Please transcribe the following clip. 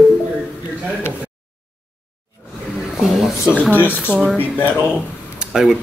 These So the discs would be metal? I would.